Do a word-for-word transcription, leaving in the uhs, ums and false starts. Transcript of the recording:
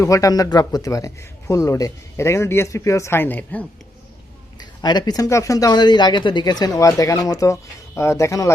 Volt আপনার drop করতে পারে ফুল লোডে। এটা কিন্তু DSP pure sine wave, হ্যাঁ। আর এটা পিছনকার অপশন তো আমাদের এর আগে তো দেখেছেন, ও আর দেখানোর মতো দেখানো।